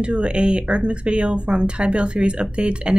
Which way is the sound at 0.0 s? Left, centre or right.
Centre.